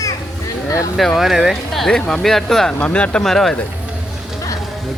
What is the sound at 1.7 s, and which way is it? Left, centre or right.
Speech, centre.